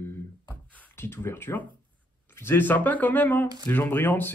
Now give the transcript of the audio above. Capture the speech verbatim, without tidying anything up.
Petite ouverture. C'est sympa quand même, hein. Légende brillante.